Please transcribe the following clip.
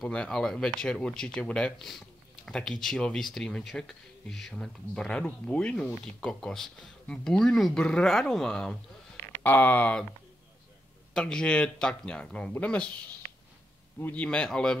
Odpoledne, ale večer určitě bude taký chillový streameček. Ježiš, já mám tu bradu bujnou, ty kokos. Bujnou bradu mám. A takže tak nějak, no, uvidíme, ale.